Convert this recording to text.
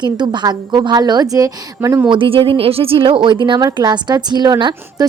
কিন্তু ভাগ্য ভালো যে মানে মোদি যেদিন এসেছিলো ওই দিন আমার ক্লাসটা ছিল না, তো।